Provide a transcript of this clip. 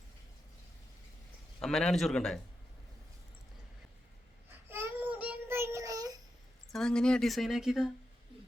അമ്മേനെ കാണിച്ചു കൊടുക്കണ്ടേ? മുടി എന്താ ഇങ്ങനെ? അതങ്ങനെയാ ഡിസൈൻ ആക്കിയതാ.